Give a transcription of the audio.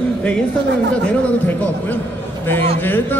네, 인스타그램 이제 내려놔도 될 것 같고요. 네, 이제 일단.